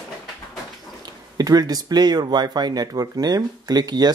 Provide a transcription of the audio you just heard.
It will display your Wi-Fi network name. Click yes.